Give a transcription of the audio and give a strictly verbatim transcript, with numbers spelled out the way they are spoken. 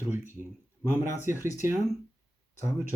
Trójki. Mam rację, Christian? Cały